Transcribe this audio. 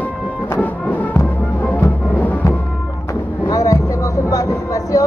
Agradecemos su participación.